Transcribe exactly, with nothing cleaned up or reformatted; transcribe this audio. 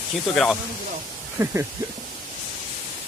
Quinto grau.